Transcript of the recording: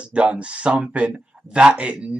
Done something that it